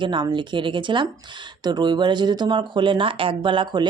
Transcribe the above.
নাম লিখিয়ে রেখেছিলাম। তো রবিবারে যদি তোমার খোলে না, একবেলা খোলে।